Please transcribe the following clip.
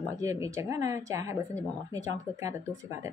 របស់យើងអីចឹងណាចាហើយបើសិនជាបងប្អូនគ្នាចង់ធ្វើការទទួលសេវា។